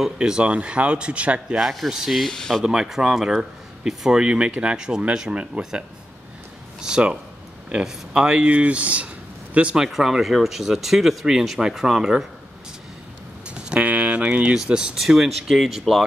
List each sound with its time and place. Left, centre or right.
0.0 s speech: centre
1.6 s speech: centre
2.6 s speech: centre
9.8 s speech: centre
13.7 s speech: centre